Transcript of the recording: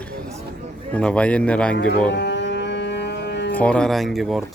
Mana военный rangi bor. Qora rangi bor.